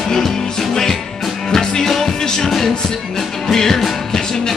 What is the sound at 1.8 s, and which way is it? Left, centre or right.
Music, centre.